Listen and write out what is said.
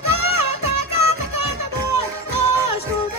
Cata, cata, cata, dois, dois,